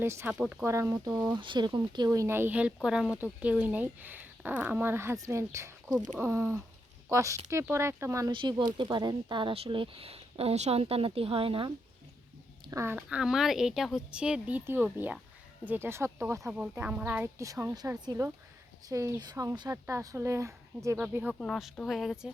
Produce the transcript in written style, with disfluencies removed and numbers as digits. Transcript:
Support করার মতো সেরকম কেউই নাই, হেল্প করার মতো কেউই নাই। আমার হাজব্যান্ড খুব কষ্টে পড়া একটা মানুষই বলতে পারেন, তার আসলে সন্তানাতি হয় না। আর আমার এটা হচ্ছে দ্বিতীয় বিয়া, যেটা সত্য কথা বলতে আমার আরেকটি সংসার ছিল, সেই সংসারটা আসলে যেভাবে হোক নষ্ট হয়ে গেছে।